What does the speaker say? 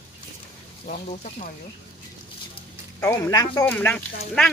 ลองดูสักหน่อยอยู่ ต้มนั่งต้มนั่งนั่ง